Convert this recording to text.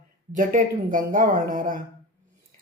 जटेतून गंगा वाहणारा.